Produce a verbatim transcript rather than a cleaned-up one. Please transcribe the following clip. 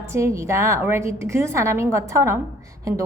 마치 네가 already 그 사람인 것처럼 행동.